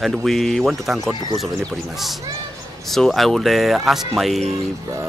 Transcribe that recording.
And we want to thank God because of enabling us. So I will ask my